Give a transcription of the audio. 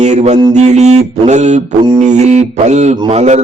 வந்திழி புனல் பொன்னியில் பல் மலர்.